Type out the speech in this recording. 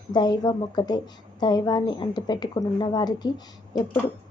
దైవం ఒక్కటే. దైవాన్ని అంటిపెట్టుకుని ఉన్న వారికి ఎప్పుడు.